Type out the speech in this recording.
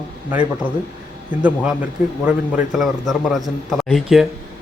நடைபெற்றது. இந்த முகாமிற்கு உறவின் முறை தலைவர் தர்மராஜன் தலைமைக்கு.